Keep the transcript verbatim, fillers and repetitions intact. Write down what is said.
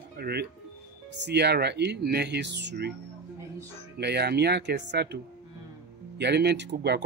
C R E ne history. Ne history. Nga ya myaka esatu. Mm. Yali meant kuggwako.